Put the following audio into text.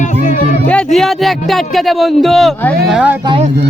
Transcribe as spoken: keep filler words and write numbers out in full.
এ জিয়াদ একটা আটকে দে বন্ধু।